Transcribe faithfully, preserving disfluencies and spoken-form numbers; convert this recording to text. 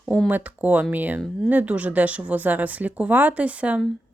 У Медкомі. Не дуже дешево зараз лікуватися.